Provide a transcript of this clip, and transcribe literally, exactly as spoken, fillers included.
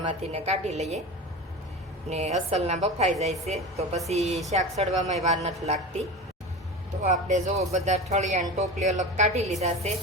માંથી ને કાઢી લઈએ ને અસલના બફાઈ જાય છે, તો પછી શાક સડવામાં વાર નથી લાગતી. તો આપણે જો બધા ઠળિયા અને ટોપલી અલગ કાઢી લીધા છે.